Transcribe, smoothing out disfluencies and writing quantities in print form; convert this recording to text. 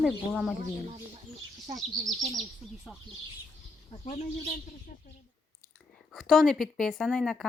Була Мальвіна. Хто не підписаний на канал,